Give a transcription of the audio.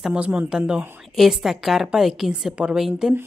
Estamos montando esta carpa de 15 por 20.